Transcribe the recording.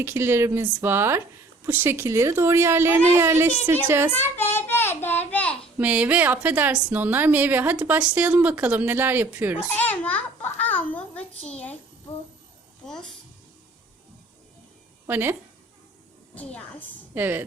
Şekillerimiz var. Bu şekilleri doğru yerlerine yerleştireceğiz. Buna bebe, bebe. Meyve, affedersin, onlar meyve. Hadi başlayalım bakalım neler yapıyoruz. Bu elma, bu armut, bu çilek, bu muz, O ne? Kiraz. Evet.